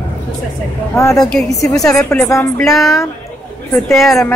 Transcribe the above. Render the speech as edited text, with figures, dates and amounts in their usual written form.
Ah, donc ici, vous savez, pour les vins blancs, fruités.